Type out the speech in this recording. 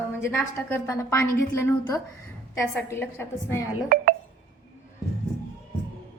म्हणजे नाश्ता करताना पाणी घेतलं नव्हतं, त्यासाठी लक्षातच नाही आलं.